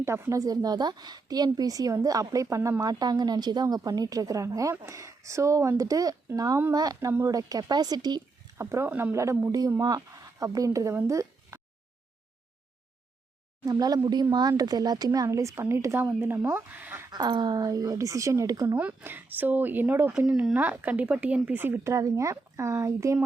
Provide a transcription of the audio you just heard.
Toughness இருந்தால் தான் TNPSC வந்து அப்ளை பண்ண மாட்டாங்கன்னு நினச்சி தான் அவங்க பண்ணிகிட்ருக்குறாங்க. ஸோ வந்துட்டு நாம் நம்மளோட கெப்பாசிட்டி, அப்புறம் நம்மளால் முடியுமா அப்படின்றத வந்து நம்மளால் முடியுமான்றது எல்லாத்தையுமே அனலைஸ் பண்ணிட்டு தான் வந்து நம்ம டிசிஷன் எடுக்கணும். ஸோ என்னோடய ஒப்பீனியன் என்னென்னா, கண்டிப்பாக டிஎன்பிஎஸ்சி விட்டுறாதீங்க. இதே.